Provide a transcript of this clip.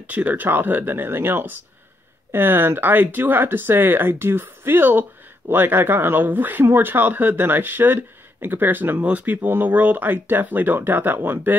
To their childhood than anything else. And I do have to say, I do feel like I got a way more childhood than I should in comparison to most people in the world. I definitely don't doubt that one bit.